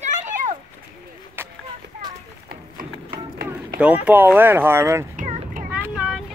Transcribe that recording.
Don't fall in, Harmon. I'm on.